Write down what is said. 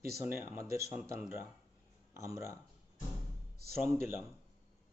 পিছনে আমাদের সন্তানরা আমরা শ্রম দিলাম।